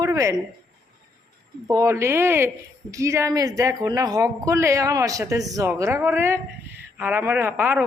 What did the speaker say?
করবেন? বলে গ্রামে দেখো না হক গলে আমার সাথে ঝগড়া করে, আর আমার 12।